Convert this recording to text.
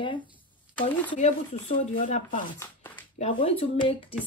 For you to be able to sew the other part, you are going to make the